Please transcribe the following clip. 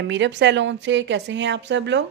Meerab salon से। कैसे हैं आप सब लोग?